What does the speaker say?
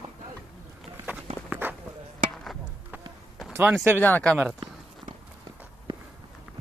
Това не се видя на камерата.